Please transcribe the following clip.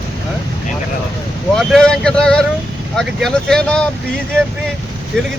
వాడ్రేవు వెంకట్రావు గారు, అటు జనసేన, బీజేపీ, తెలుగు.